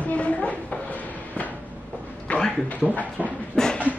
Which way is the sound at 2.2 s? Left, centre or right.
Left.